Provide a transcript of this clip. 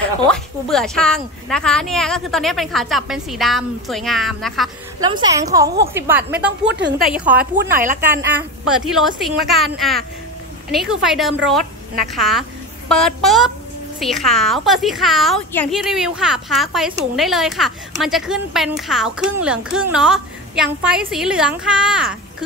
โอ้ยกูเบื่อช่างนะคะ เนี่ยก็คือตอนนี้เป็นขาจับเป็นสีดำสวยงามนะคะลำแสงของ 60 วัตต์ไม่ต้องพูดถึงแต่ขอให้พูดหน่อยละกันอะเปิดที่โรสซิงละกันอะ อันนี้คือไฟเดิมรถนะคะ เปิดปุ๊บสีขาว เปิดสีขาวอย่างที่รีวิวค่ะ park ไฟสูงได้เลยค่ะ มันจะขึ้นเป็นขาวครึ่งเหลืองครึ่งเนาะอย่างไฟสีเหลืองค่ะ